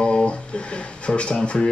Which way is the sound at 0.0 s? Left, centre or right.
Centre.